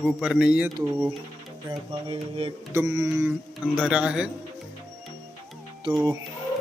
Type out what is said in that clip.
ऊपर नहीं है, तो यहाँ पर एकदम अंधेरा है। तो।